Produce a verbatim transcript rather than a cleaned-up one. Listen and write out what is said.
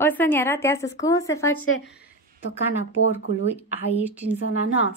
O să ne arate astăzi cum se face tocana porcului aici, în zona noastră.